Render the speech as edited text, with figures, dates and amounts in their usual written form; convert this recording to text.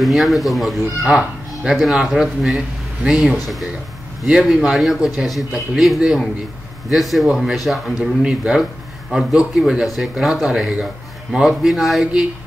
दुनिया में तो मौजूद था, लेकिन आखिरत में नहीं हो सकेगा। ये बीमारियां कुछ ऐसी तकलीफ़ देह होंगी जिससे वो हमेशा अंदरूनी दर्द और दुख की वजह से कराहता रहेगा। मौत भी ना आएगी।